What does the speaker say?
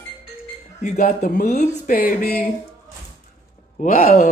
You got the moves, baby. Whoa.